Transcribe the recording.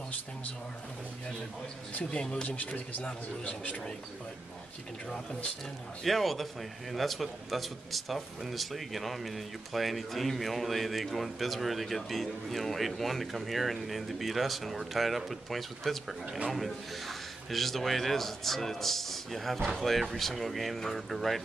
Those things are. I mean, you have a two-game losing streak is not a losing streak, but you can drop in the standings. Yeah, well, definitely, and that's what's tough in this league. You know, I mean, you play any team, you know, they go in Pittsburgh, they get beat, you know, 8-1. They come here and they beat us, and we're tied up with points with Pittsburgh. You know, I mean, it's just the way it is. It's you have to play every single game the right